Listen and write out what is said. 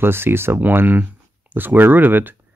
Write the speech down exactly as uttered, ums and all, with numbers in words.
Plus c sub one, the square root of it.